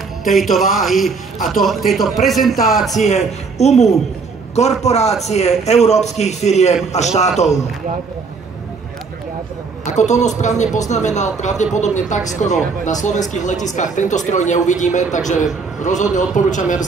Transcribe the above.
Tejto váhy a tejto prezentácie umu korporácie európskych firiem a štátov. Ako Tono správne poznamenal, pravdepodobne tak skoro na slovenských letiskách tento stroj neuvidíme, takže rozhodne odporúčame, aby